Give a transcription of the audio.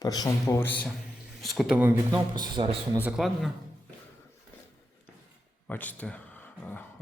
Першому поверсі. З кутовим вікном, просто зараз воно закладено. Бачите,